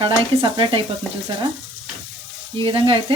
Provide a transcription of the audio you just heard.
కడాయికి separate అయిపోతుంది చూసారా. ఈ విధంగా అయితే.